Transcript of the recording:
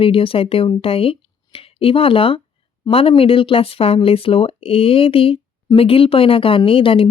Videos అయితే ఉంటాయి. ఇవాళ మన మిడిల్ క్లాస్ ఫ్యామిలీస్లో ఏది మిగిలిపోయినా కానీ దాన్ని